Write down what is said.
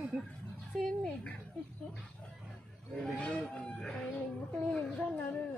Sini. Keliling dulu, keliling. Keliling, keliling sana dulu.